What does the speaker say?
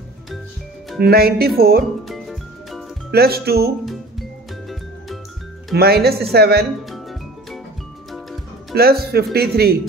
94 plus 2 minus 7 plus 53।